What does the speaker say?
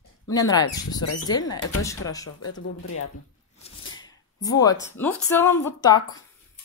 Мне нравится, что все раздельно. Это очень хорошо. Это благоприятно. Вот. Ну, в целом, вот так.